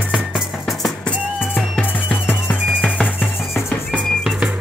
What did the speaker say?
(no speech)